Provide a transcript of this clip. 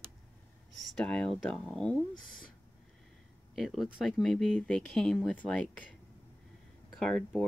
Style dolls. It looks like maybe they came with like cardboard.